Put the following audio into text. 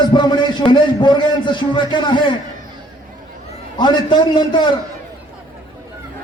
त्याचप्रमाणे गणेश बोरगे यांचं शिवव्याख्यान आहे आणि तदनंतर.